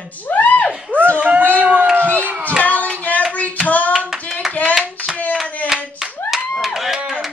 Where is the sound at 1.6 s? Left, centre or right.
Right.